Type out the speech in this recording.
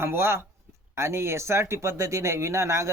थांबवा आणि SRT पद्धतीने विना नांगर.